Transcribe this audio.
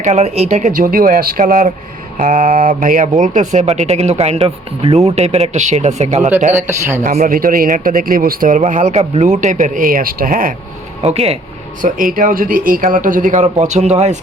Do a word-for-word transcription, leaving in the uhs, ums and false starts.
Colour. এইটাকে যদিও ash colour ভাইয়া বলতেছে, বাট এটা কিন্তু kind of blue টাইপের একটা শেড আছে কালারটা। একটা shine আছে। আমরা ভিতরে ইনারটা দেখলেই বুঝতে পারবো, হালকা ব্লু টাইপের এই অ্যাশটা। হ্যাঁ, ওকে। সো এইটাও যদি, এই কালারটা যদি কারো পছন্দ হয়।